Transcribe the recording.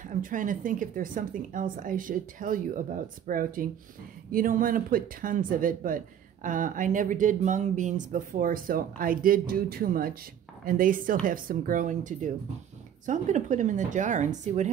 I'm trying to think if there's something else I should tell you about sprouting. You don't want to put tons of it, but I never did mung beans before, so I did do too much, and they still have some growing to do. So I'm going to put them in the jar and see what happens.